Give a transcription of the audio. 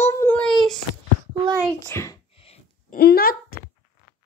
Always like not